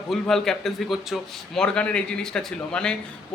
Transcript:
ভুলভাল ক্যাপ্টেন্সি করছো। মর্গানের এই জিনিসটা ছিল, মানে।